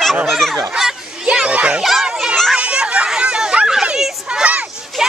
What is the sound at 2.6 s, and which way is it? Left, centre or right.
Chatter, right.